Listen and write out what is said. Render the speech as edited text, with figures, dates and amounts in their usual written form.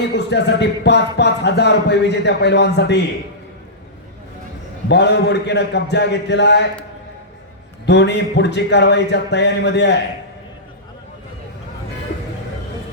कुस्त्यासाठी 5-5 हजार रुपये विजेत्या पैलवानसाठी. बाळू बोडकेनं कब्जा घेतलेला आहे. दोन्ही पुढची कारवाईच्या तयारीमध्ये आहे.